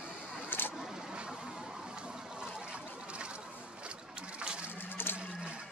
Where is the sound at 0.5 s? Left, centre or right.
Left.